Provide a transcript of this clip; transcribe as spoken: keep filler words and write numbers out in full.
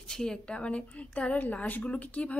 একটা, মানে তারা লাশগুলোকে কীভাবে।